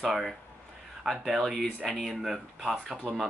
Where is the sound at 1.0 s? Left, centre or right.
Centre.